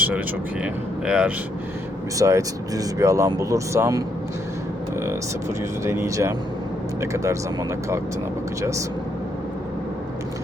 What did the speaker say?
Çok iyi. Eğer müsait düz bir alan bulursam 0-100'ü deneyeceğim. Ne kadar zamanda kalktığına bakacağız.